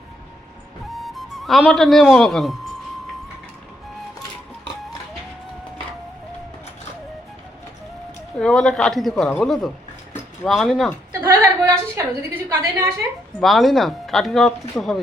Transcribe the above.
আমারটা নিয়ে মনো কেন? এ বলে কাঠিতে করা, বলো তো, বাঙালি না। তো ধরে ধরে বলে আসিস কেন যদি কিছু কাজে না আসে? বাঙালি না, কাঠি করাতে তো হবে।